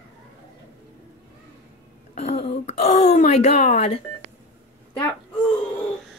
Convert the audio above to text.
Oh my god. That. Ooh.